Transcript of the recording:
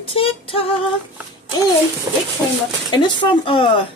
TikTok, and it came up, and it's from